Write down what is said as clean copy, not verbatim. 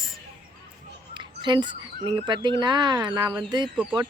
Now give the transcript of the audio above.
Friends, நீங்கள் பார்த்தீங்கன்னா நான் வந்து இப்போ போட்ட.